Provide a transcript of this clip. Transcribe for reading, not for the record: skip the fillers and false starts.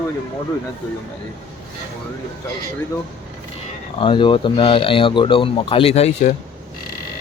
મોઢું નથી જોયું મેં. હું વિડીયો ચાલુ કરી દઉં. આ જો તમે, અહીંયા ગોડાઉનમાં ખાલી થાય છે.